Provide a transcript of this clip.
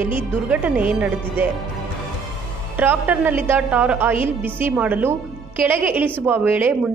ದುರ್ಘಟನೆ ನಡೆದಿದೆ. ಟ್ರಾಕ್ಟರ್ನಲ್ಲಿದ್ದ ಟಾರ್ ಆಯಿಲ್ ಬಿಸಿ ಮಾಡಲು ಕೆಳಗೆ ಇಳಿಸುವ ವೇಳೆ.